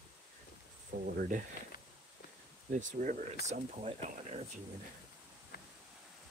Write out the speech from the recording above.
Ford this river at some point. I wonder if you would.